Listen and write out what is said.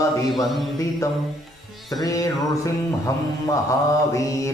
ವಂದಿತಂ Shri ನೃಸಿಂಹಂ Mahavir.